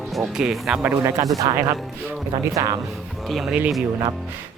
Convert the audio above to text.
โอเคนะครับมาดูรายการสุดท้ายครับรายการที่ 3 ที่ยังไม่ได้รีวิวนะครับ